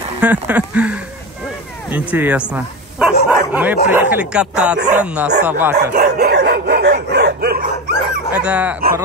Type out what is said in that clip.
Интересно. Мы приехали кататься на собаках. Это порода.